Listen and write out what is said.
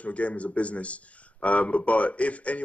Game is a business. But if anyone